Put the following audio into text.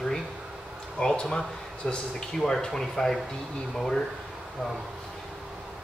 Ultima. So this is the QR25DE motor.